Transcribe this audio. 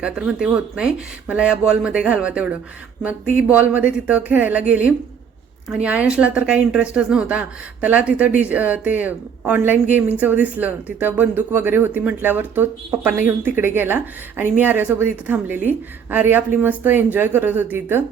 का? तर म्हणते होत नाही, मला या बॉलमध्ये घालवा तेवढं. मग ती बॉलमध्ये तिथं खेळायला गेली आणि आयंशला तर काही इंटरेस्टच नव्हता. त्याला तिथं ते ऑनलाईन गेमिंगचं दिसलं, तिथं बंदूक वगैरे होती म्हटल्यावर तो पप्पांना घेऊन तिकडे गेला आणि मी आर्यासोबत इथं थांबलेली. आर्या आपली मस्त एन्जॉय करत होती इथं.